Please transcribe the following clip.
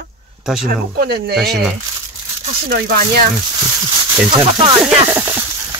잘못 다시 넣어. 꺼냈네. 다시 넣어. 다시 넣어. 이거 아니야. 응. 괜찮아. 단팥빵 아니야.